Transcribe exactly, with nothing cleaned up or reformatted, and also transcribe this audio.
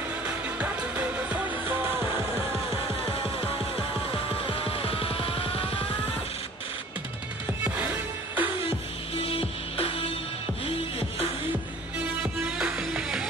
You've got to live before you fall.